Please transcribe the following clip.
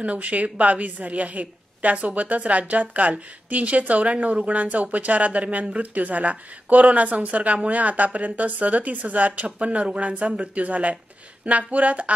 922 झाली आहे. त्यासोबतच राज्यात काल 394 रुग्णांचा उपचारादरम्यान मृत्यू झाला. कोरोना संसर्गामुळे आतापर्यंत 37,056 रुग्णांचा मृत्यू झालाय. नागपुरात.